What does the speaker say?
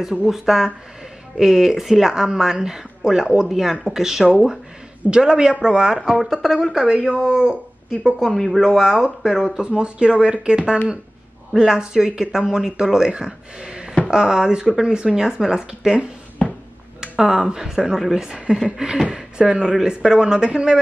Les gusta, si la aman o la odian o qué show. Yo la voy a probar. Ahorita traigo el cabello tipo con mi blowout, pero de todos modos quiero ver qué tan lacio y qué tan bonito lo deja. Disculpen mis uñas, me las quité. Se ven horribles. Se ven horribles. Pero bueno, déjenme ver.